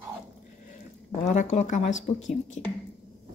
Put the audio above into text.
Bora colocar mais um pouquinho aqui.